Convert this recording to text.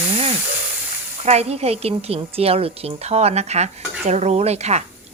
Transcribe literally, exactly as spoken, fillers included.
ใครที่เคยกินขิงเจียวหรือขิงทอดนะคะ จะรู้เลยค่ะ